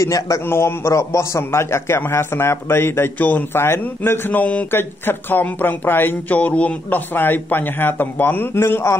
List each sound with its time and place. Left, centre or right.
0.0 s a man's voice: left
0.5 s a man's voice: left